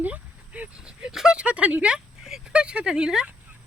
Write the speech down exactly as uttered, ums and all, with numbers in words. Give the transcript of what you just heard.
খুব শতানি না, খুব শতানি না।